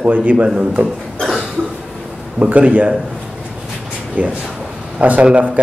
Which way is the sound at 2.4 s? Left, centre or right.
Right.